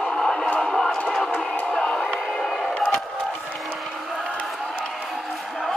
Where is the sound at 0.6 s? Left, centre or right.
Centre.